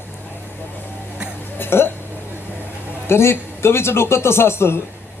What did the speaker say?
हं? कारण हे कवीचं डोकं तसं असतं.